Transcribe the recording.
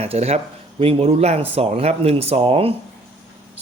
เจอนะครับ วิ่งบนรูล่าง2นะครับ 1 2